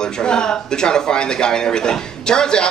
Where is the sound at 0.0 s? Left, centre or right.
Centre.